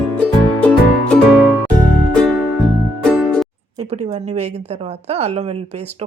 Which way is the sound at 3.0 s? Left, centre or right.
Centre.